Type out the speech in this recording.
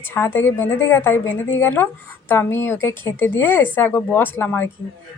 ছায়া থেকে বেঁধে দিয়ে গেল, তাই বেঁধে দিয়ে গেল। তো আমি ওকে খেতে দিয়ে এসে একবার বসলাম আর কি।